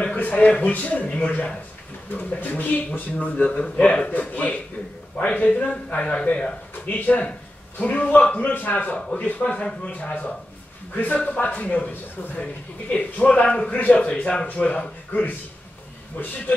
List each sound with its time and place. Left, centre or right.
0.0 s a sound: left
0.5 s a man's voice: left
12.9 s a man's voice: left